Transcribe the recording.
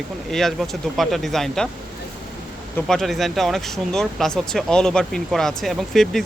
দেখুন, এই আসবে হচ্ছে দোপাট্টা ডিজাইনটা। দোপাট্টা ডিজাইনটা অনেক সুন্দর, প্লাস হচ্ছে all over print করা আছে এবং ফেব্রিক্স।